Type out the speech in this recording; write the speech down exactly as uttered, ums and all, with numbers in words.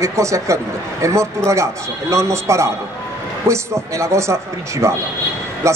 Che cosa è accaduto? È morto un ragazzo e lo hanno sparato. Questa è la cosa principale. La